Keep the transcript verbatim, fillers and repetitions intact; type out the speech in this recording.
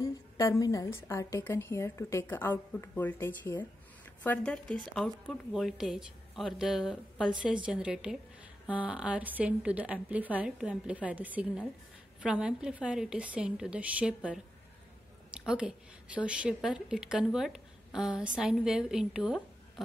Terminals are taken here to take a output voltage here. Further, this output voltage or the pulses generated uh, are sent to the amplifier to amplify the signal. From amplifier it is sent to the shaper. Okay, so shaper, it convert uh, sine wave into a